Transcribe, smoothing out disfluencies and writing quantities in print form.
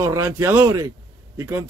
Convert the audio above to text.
Los rancheadores y con